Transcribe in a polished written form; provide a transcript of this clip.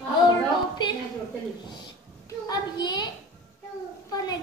और तो फिर अब ये।